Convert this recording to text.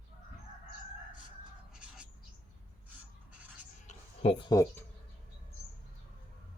66